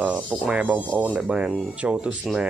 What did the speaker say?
ពុកម៉ែបងប្អូនដែលបានចូលទស្សនា។